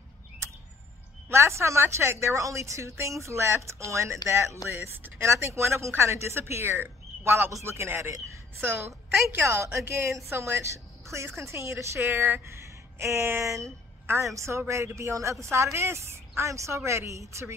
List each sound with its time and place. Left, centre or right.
1.3 s a woman's voice: right
8.5 s speech: right
8.8 s a woman's voice: right
14.0 s a woman's voice: right